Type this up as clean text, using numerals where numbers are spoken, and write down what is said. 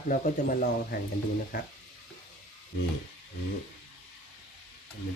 เราก็จะมาลองหั่นกันดูนะครับ นี่